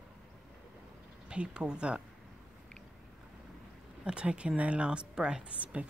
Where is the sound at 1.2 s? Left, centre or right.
Centre.